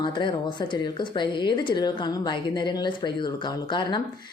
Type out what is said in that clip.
മാത്രമേ റോസാ ചെടികൾക്ക് സ്പ്രേ, ഏത് ചെടികൾക്കാണെങ്കിലും വൈകുന്നേരങ്ങളിൽ സ്പ്രേ ചെയ്ത് കൊടുക്കാവുള്ളൂ. കാരണം